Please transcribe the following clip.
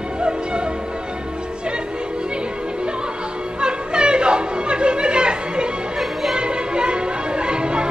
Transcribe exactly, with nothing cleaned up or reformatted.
Dicesti sì, signora. Alfredo, ma tu vedesti, e viene, viene, fretta.